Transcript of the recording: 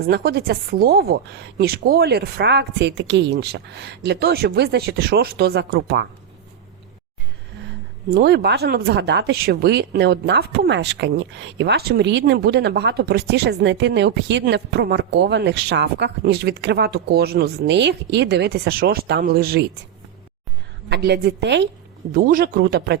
Знаходиться слово, ніж колір, фракція і таке інше, для того, щоб визначити, що ж то за крупа. Ну і бажано б згадати, що ви не одна в помешканні, і вашим рідним буде набагато простіше знайти необхідне в промаркованих шафках, ніж відкривати кожну з них і дивитися, що ж там лежить. А для дітей дуже круто працює.